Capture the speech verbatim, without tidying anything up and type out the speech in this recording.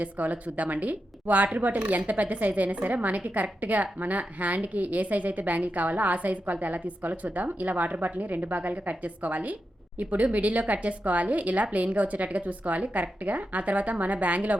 చేసుకోవాలో చూద్దామండి. Water bottle ఎంత పెద్ద సైజ్ అయినా సరే మనకి కరెక్ట్గా మన హ్యాండ్కి ఏ సైజ్ అయితే బ్యాంగిల్ కావాలో ఆ సైజ్ కొలత ఎలా తీసుకోవాలో చూద్దాం. ఇలా వాటర్ బాటిల్ని రెండు భాగాలుగా కట్ చేసుకోవాలి. ఇప్పుడు మిడిల్లో కట్ చేసుకోవాలి. ఇలా ప్లెయిన్గా వచ్చేటట్టుగా చూసుకోవాలి కరెక్ట్గా. ఆ తర్వాత మన బ్యాంగిల్.